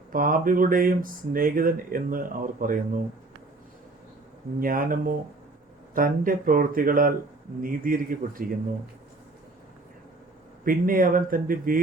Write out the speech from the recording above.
പാപികളുടെയും സ്നേഹിതൻ എന്ന് അവർ പറയുന്നു. ജ്ഞാനമോ തന്റെ പ്രവൃത്തികളാൽ നീതീകരിക്കപ്പെട്ടിരിക്കുന്നു. പിന്നെ അവൻ തന്റെ.